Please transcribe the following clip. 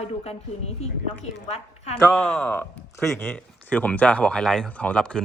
ดูกันคืนนี้ที่น้องคิมวัดค่า ก็คืออย่างนี้ คือผมจะบอกไฮไลท์ของสำหรับคืน